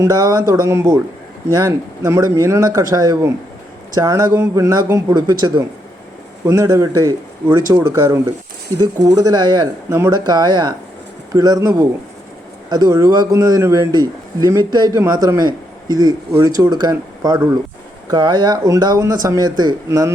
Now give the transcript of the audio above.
ഉണ്ടാവാൻ തുടങ്ങുമ്പോൾ ഞാൻ നമ്മുടെ മീനെണ്ണ കഷായവും ചാണകവും പിണ്ണാക്കും പുളിപ്പിച്ചതും ഒന്നിടവിട്ട് ഒഴിച്ചു കൊടുക്കാറുണ്ട്. ഇത് കൂടുതലായാൽ നമ്മുടെ കായ പിളർന്നു പോകും. അത് ഒഴിവാക്കുന്നതിന് വേണ്ടി ലിമിറ്റായിട്ട് മാത്രമേ ഇത് ഒഴിച്ചു കൊടുക്കാൻ പാടുള്ളൂ. കായ ഉണ്ടാവുന്ന സമയത്ത്.